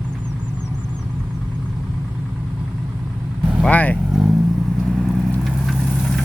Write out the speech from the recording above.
ไป